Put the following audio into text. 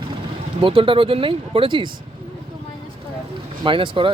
বোতলটার ওজন নেই করেছিস? মাইনাস করা।